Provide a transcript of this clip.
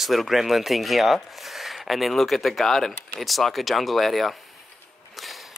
Little gremlin thing here. And then look at the garden. It's like a jungle out here.